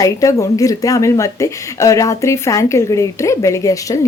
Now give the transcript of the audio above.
ಲೈಟಾಗಿ ಒಣಗಿರುತ್ತೆ. ಆಮೇಲೆ ಮತ್ತೆ ರಾತ್ರಿ ಫ್ಯಾನ್ ಕೆಳಗಡೆ ಇಟ್ಟರೆ ಬೆಳಗ್ಗೆ ಅಷ್ಟರಲ್ಲಿ.